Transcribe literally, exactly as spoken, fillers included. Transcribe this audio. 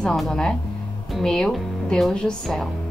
Né? Meu Deus do céu.